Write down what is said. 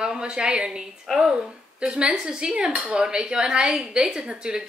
Waarom was jij er niet? Oh. Dus mensen zien hem gewoon, weet je wel. En hij weet het natuurlijk.